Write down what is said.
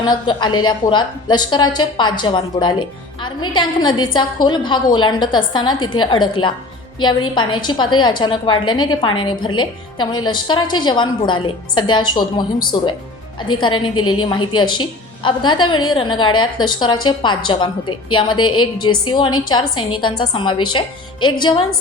अचानक आलेल्या पुरात लष्कराचे 5 जवान बुडाले. आर्मी टँक नदीचा खोल भाग ओलांडत असताना तिथे अडकला. यावेळी पाण्याची पातळी अचानक वाढल्याने ते पाण्याने भरले, त्यामुळे लष्कराचे जवान बुडाले. सध्या शोधमोहीम सुरू आहे. अधिकाऱ्यांनी दिलेली माहिती अशी: अपघातावेळी रणगाड्यात लष्कराचे 5 जवान होते. यामध्ये एक जेसीओ आणि 4 सैनिकांचा समावेश आहे. एक जवान.